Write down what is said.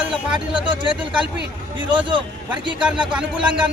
పార్టీలతో చేతులు కలిపి ఈ రోజు వర్గీకరణకు అనుకూలంగా.